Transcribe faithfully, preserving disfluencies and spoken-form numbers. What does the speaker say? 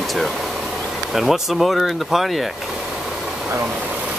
Two. And what's the motor in the Pontiac? I don't know.